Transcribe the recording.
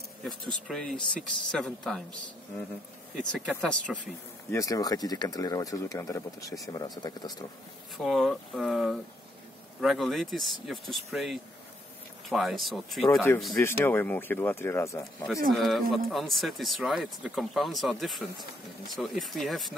You have to spray 6, 7 times. It's a catastrophe. Если вы хотите контролировать Сузуки, надо работать 6-7 раз. Это катастрофа. For Rhagoletis, you have to spray twice or three Против times. Вишневой мухи 2-3 раза. But what Anne said is right, the compounds are different. So if we have